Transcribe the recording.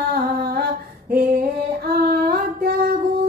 हे आद्य.